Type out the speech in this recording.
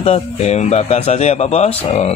Tembakan saja ya Pak Bos.